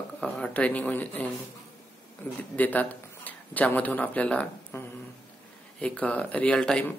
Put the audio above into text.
Training देतात, ज्यामधून आपल्याला एक रिअल टाईम.